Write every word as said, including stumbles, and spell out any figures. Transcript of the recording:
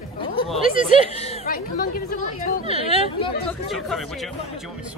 This is it. Right, come on, give us a walk talk through. Talk us through Talk through. What do you, what do you want me to talk?